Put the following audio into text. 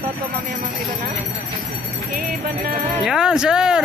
Toto, mamaya, ma'am, iba na. Iba na. Yan, sir.